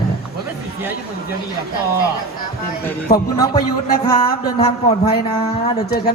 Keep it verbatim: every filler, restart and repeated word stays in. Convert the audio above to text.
มันไม่เสียอยู่คนเดียวนี่แหละพ่อ ขอบคุณน้องประยุทธ์นะครับ เดินทางปลอดภัยนะ เดี๋ยวเจอกัน